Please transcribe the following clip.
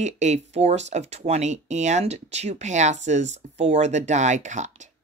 A force of 20 and 2 passes for the die cut.